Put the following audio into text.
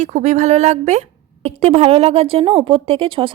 খুবই ভালো লাগবে। দেখতে ভালো লাগার জন্য ওপর থেকে 6।